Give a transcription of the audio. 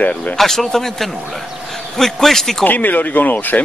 Serve? Assolutamente nulla. Questi conti. Chi me lo riconosce?